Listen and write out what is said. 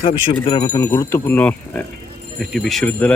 ঢাকা বিশ্ববিদ্যালয়ের মতন গুরুত্বপূর্ণ একটি বিশ্ববিদ্যালয়।